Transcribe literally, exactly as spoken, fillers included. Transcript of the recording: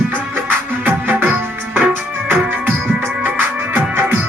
(no speech)